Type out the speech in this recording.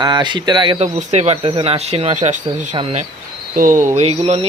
শীতের আগে তো বুঝতেই পারতেছেন, আশ্বিন মাসে আসতেছে সামনে, তো এইগুলো নিয়ে।